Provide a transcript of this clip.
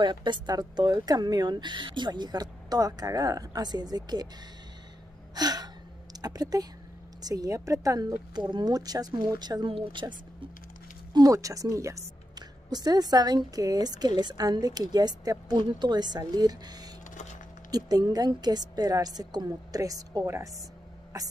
Voy a apestar todo el camión y va a llegar toda cagada. Así es de que apreté, seguí apretando por muchas, muchas, muchas, muchas millas. Ustedes saben que es que les ande que ya esté a punto de salir y tengan que esperarse como 3 horas.